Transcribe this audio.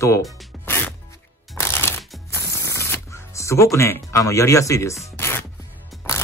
と、すごくね、やりやすいです。